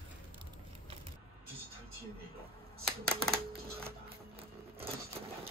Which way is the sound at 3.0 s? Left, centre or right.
Right.